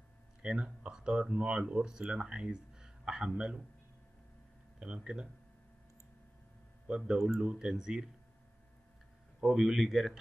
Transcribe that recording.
هنا اختار نوع القرص اللي أنا عايز احمله، تمام كده، وابدا أقول له تنزيل. هو بيقول لي جاري.